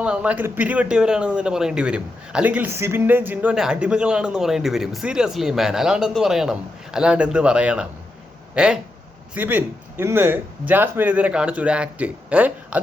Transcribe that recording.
അണ്ണാക്കിൽ പിരിവെട്ടിയവരാണെന്ന് തന്നെ പറയേണ്ടി വരും. അല്ലെങ്കിൽ സിബിന്റെയും ജിന്റോന്റെ അടിമകളാണെന്ന് പറയേണ്ടി വരും. സീരിയസ്ലി മാൻ, അല്ലാണ്ട് എന്ത് പറയണം, അല്ലാണ്ട് എന്ത് പറയണം? സിബിൻ ഇന്ന് ജാസ്മിനെതിരെ കാണിച്ച ഒരു ആക്ട്, അത്.